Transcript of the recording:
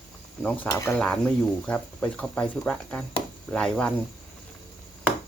น้องสาวกับหลานไม่อยู่ครับ เขาไปธุระกันหลายวัน